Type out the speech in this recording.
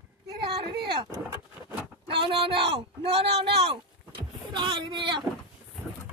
Get out of there. No, no, no. No, no, no. Get out of there.